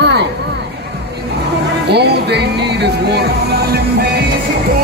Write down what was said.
All they need is water.